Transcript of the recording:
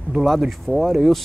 Do lado de fora, eu